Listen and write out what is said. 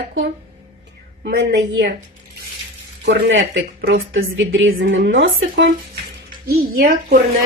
У мене є корнетик просто з відрізаним носиком і є корнетик.